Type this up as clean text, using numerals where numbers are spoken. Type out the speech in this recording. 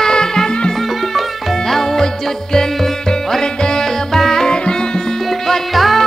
Ngawujudkeun Orde Baru.